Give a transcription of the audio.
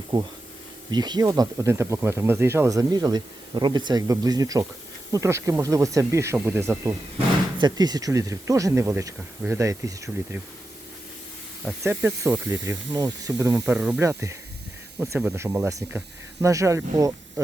В їх є один теплоакумулятор. Ми заїжджали, заміряли, робиться якби близнючок. Ну, трошки, можливо, ця більша буде за ту. Це 1000 літрів, теж невеличка, виглядає 1000 літрів. А це 500 літрів. Ну, це будемо переробляти. Ну, це видно, що малесенька. На жаль, по